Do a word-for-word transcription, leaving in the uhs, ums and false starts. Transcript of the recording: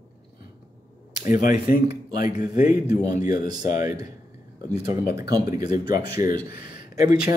If I think like they do on the other side, I'm talking about the company because they've dropped shares, every chance.